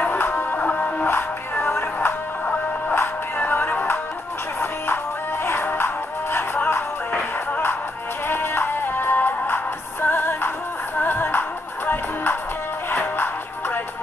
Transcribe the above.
Beautiful, beautiful, drift me away, far away, yeah. The sun, you brighten the day, you brighten.